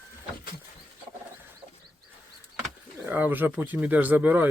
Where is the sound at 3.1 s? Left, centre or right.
Right.